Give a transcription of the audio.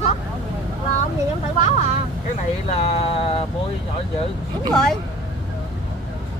Là ông gì ông tự báo à? Cái này là bôi nhọ danh dự. Đúng rồi.